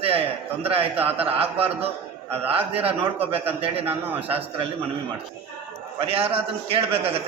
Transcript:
ತೊಂದರೆ ಆಯಿತು. ಆ ಥರ ಆಗಬಾರ್ದು, ಅದು ಆಗದಿರ ನೋಡ್ಕೋಬೇಕಂತೇಳಿ ನಾನು ಶಾಸಕರಲ್ಲಿ ಮನವಿ ಮಾಡ್ತೀನಿ. ಪರಿಹಾರ ಅದನ್ನು ಕೇಳಬೇಕಾಗತ್ತೆ.